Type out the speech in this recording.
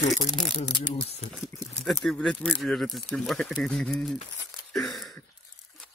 Поймут, разберутся. Да ты, блядь, выше, я же это снимаю.